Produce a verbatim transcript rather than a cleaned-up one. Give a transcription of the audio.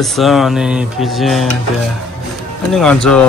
ས ནི ཕི ཅན དེ ཨ ནི ང ཚོ།